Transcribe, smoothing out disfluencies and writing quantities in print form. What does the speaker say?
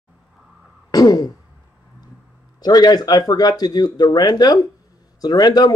Sorry guys, I forgot to do the random. So the random